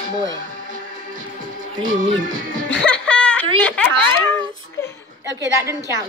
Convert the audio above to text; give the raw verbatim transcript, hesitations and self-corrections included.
Boy. What do you mean? Three times? Okay, that didn't count.